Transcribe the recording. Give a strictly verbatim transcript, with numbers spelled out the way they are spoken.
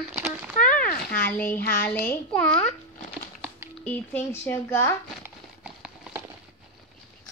Hallie, Hallie. Eating sugar.